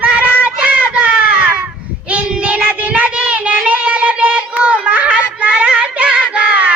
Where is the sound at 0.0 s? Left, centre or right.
Right.